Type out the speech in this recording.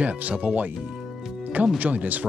Chefs of Hawaii. Come join us for